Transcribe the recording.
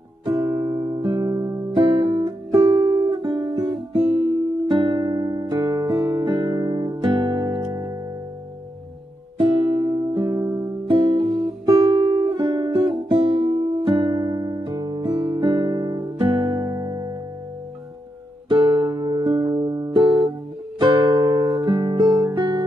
(no speech)